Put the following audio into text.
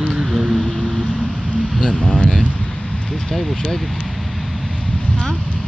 Is that Mario? This table shaking? Huh?